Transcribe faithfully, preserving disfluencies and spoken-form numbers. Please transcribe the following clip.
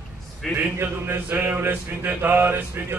Sfinte Dumnezeule, Sfinte tare, Sfinte.